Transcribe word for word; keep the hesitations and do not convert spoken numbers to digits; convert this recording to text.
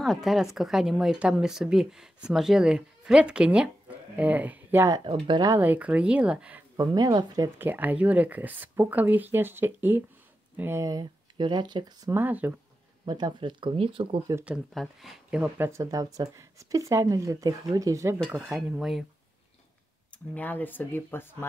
А teraz, kochani moi, tam my sobie smażyli frytki, nie? E, ja obirała i kroiła, pomyła frytki, a Jurek spukał ich jeszcze i e, Jureczek smażył, bo tam frytkownicу kupił ten pan, jego pracodawca, specjalnie dla tych ludzi, żeby, kochani moi, mieli sobie posmażyć.